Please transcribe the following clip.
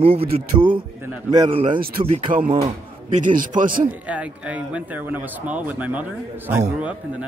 Moved to The Netherlands. Netherlands to become a business person? I went there when I was small with my mother, so I grew up in the